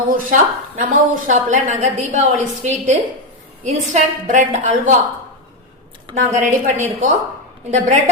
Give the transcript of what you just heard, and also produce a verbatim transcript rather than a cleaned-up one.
ஊர் ஷாப். நம்ம ஊர் ஷாப்பில் நாங்கள் Deepavali sweet instant bread halwa நாங்கள் ரெடி பண்ணியிருக்கோம். இந்த பிரெட்.